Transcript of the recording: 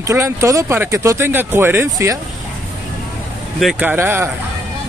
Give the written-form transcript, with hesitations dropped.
Controlan todo para que todo tenga coherencia de cara.